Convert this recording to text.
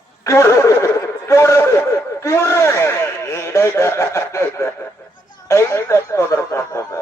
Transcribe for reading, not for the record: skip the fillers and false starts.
কি বলে, কি বলে, কি বলে? এই দেখ তোদের।